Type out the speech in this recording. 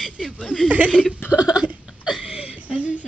Sipa na sipa. Ano?